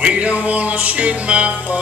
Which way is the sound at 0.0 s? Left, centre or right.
Right.